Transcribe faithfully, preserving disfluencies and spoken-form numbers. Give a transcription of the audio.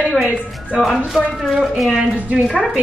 Anyways, so I'm just going through and just doing kind of